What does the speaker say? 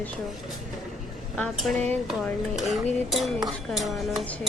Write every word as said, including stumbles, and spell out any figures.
આપણે ગોળને એવી રીતે મિક્સ કરવાનો છે.